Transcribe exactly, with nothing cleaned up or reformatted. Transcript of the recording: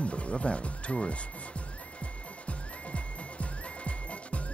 Number of Arab tourists.